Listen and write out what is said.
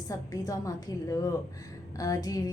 ဆက်ပေးသွားမှာဖြစ်လို့ဒီ